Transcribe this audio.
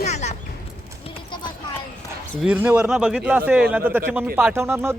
वीरने Verna बघितलं असेल, नाही तर त्याची मम्मी पाठवणार नव्हती.